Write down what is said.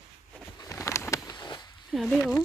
Grabe oh.